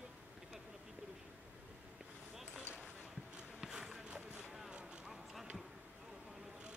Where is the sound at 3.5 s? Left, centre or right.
Centre.